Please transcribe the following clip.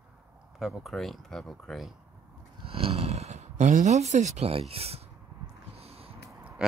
Purplecrete, Purplecrete. I love this place.